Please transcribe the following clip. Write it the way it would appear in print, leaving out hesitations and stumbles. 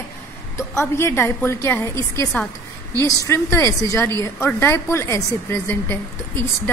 तो अब ये डायपोल क्या है, इसके साथ ये स्ट्रीम तो ऐसे जा रही है और डायपोल ऐसे प्रेजेंट है, तो इस